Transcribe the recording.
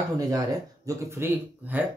होने जा रहे हैं, जो कि फ्री है।